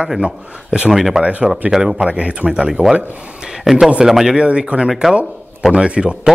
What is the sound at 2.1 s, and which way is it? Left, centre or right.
Speech, right.